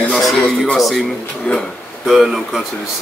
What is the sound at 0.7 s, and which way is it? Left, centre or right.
Speech, centre.